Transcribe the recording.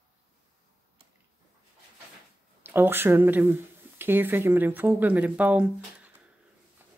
Auch schön mit dem Käfig und mit dem Vogel, mit dem Baum.